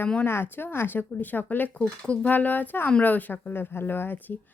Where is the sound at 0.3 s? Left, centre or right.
Left.